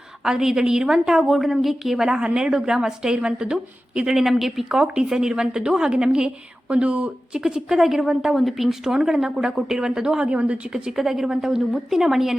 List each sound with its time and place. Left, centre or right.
0.3 s a woman's voice: centre
7.3 s a woman's voice: centre
10.7 s a woman's voice: centre